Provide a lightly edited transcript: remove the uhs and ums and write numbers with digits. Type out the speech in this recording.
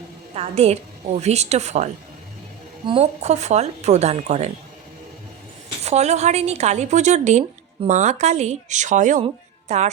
তাদের অভীষ্ট ফল, মোক্ষ ফল প্রদান করেন। ফলহারিণী কালী পুজোর দিন মা কালী স্বয়ং তার।